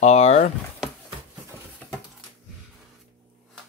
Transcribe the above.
Are.